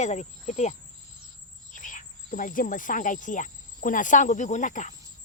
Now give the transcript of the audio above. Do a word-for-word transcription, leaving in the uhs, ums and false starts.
शेजारी इथे या, इथे या. तुम्हाला जम्मत सांगायची या, कुणाला सांगू बिगू नका.